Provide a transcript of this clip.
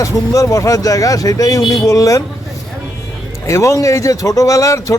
সুন্দর বসার জায়গা, সেটাই উনি বললেন। এবং এই যে ছোটবেলার ছোট